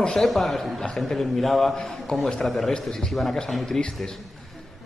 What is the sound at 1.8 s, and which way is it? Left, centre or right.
A man's voice, centre.